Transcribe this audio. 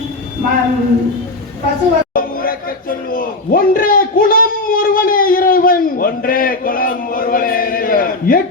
பசு. ஒன்றே குலம் ஒருவனே இறைவன். ஒன்றே குலம் ஒருவனே இறைவன்.